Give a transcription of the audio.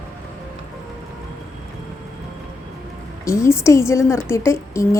ഈ സ്റ്റേജിൽ നിർത്തിയിട്ട് ഇങ്ങനെ.